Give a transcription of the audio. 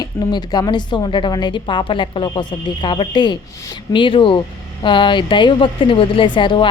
మీరు గమనిస్తూ ఉండడం అనేది పాప లెక్కలోకి వస్తుంది. కాబట్టి మీరు దైవభక్తిని వదిలేశారు.